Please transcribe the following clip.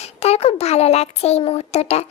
তার খুব ভালো লাগছে এই মুহূর্তটা।